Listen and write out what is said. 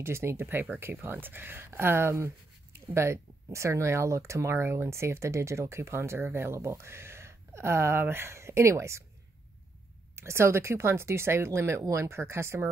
You just need the paper coupons. But certainly I'll look tomorrow and see if the digital coupons are available. Anyways, so the coupons do say limit one per customer.